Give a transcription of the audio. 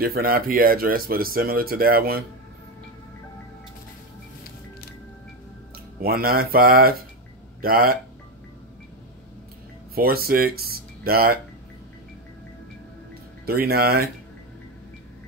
Different IP address, but it's similar to that one. 195.46.39.